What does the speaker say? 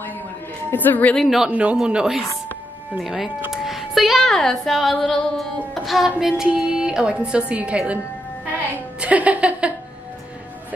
It's a really not normal noise. Anyway. So yeah, so our little apartment-y. Oh, I can still see you, Caitlin. Hey. So